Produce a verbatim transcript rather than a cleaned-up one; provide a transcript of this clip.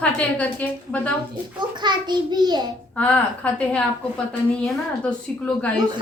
खाते हैं करके बताओ। इसको खाती भी है। हाँ, खाते हैं, आपको पता नहीं है ना, तो सीख लो गाइस।